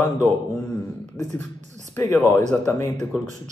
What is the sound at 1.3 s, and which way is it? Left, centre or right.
Speech, right.